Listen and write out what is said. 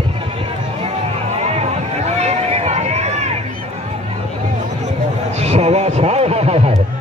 शाबाश, हाय हाय हाय हाय।